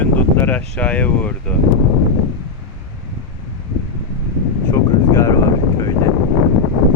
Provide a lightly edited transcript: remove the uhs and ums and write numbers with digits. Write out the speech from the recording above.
Dutlar aşağıya vurdu. Çok rüzgar var köyde.